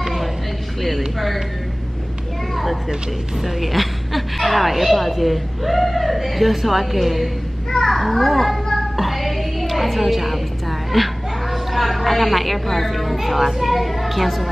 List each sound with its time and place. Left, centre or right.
0.8 s speech: centre
2.5 s a sound: centre
3.3 s a woman's voice: centre
8.7 s music: centre
10.9 s a woman's voice: centre